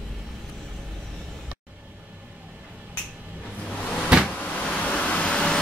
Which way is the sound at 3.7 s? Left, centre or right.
Left.